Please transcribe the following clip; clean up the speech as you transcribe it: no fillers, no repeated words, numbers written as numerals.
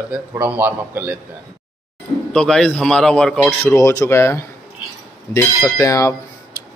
थोड़ा हम warm up कर लेते हैं। तो गाइज़ हमारा वर्कआउट शुरू हो चुका है, देख सकते हैं आप।